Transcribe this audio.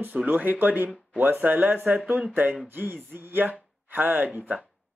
Suluhi qadim. Wa salasatun tanjiziyah hadithah.